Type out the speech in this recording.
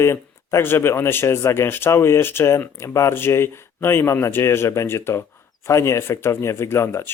Tak żeby one się zagęszczały jeszcze bardziej. No i mam nadzieję, że będzie to fajnie, efektownie wyglądać.